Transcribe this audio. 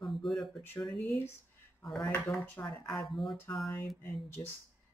From good opportunities. All right, don't try to add more time and just